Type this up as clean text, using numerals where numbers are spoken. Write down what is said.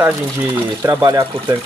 De trabalhar com o tanque.